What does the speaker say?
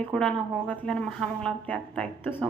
ಕೂಡ ನಾವು ಹೋಗೋತ್ಲೆ ಮಹಾಮಂಗಳಾರತಿ ಆಗ್ತಾಯಿತ್ತು. ಸೊ.